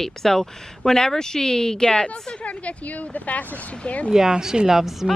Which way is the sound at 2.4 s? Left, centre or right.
Left.